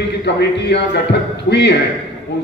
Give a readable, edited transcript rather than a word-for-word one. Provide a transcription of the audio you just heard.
की कमेटी यहाँ गठित हुई है। उन।